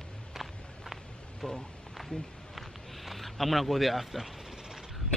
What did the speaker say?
So I think I'm gonna go there after.